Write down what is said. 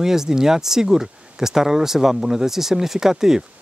ies din iad, sigur că starea lor se va îmbunătăți semnificativ.